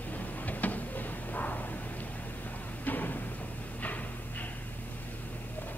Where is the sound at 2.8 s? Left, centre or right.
Left.